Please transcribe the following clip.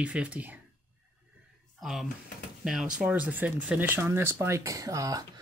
G50. Now, as far as the fit and finish on this bike,